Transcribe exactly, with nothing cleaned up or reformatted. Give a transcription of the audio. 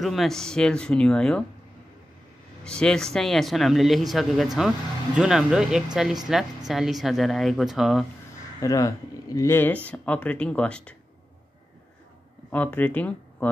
सुरुमा सेल्स हुने भयो। सेल्स चाहिँ यहाँसम्म हामीले लेखिसकेका छौँ, जुन हाम्रो एकचालिस लाख चालिस हजार आएको छ र lace operating cost operating.